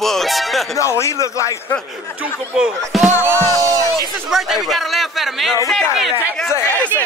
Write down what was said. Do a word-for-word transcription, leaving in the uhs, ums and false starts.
Bugs. No, he looked like Duke of Bugs. Oh, it's his birthday. We gotta laugh at him, man. No, say it again. Say, say it again.